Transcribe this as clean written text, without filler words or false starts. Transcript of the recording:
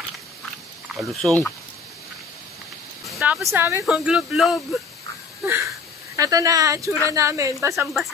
Palusong. Tapos namin maglublob. Ito na, tsura namin. Basang-basa.